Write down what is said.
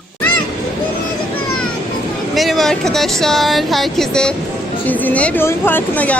Merhaba arkadaşlar, herkese. Biz yine bir oyun parkına geldik.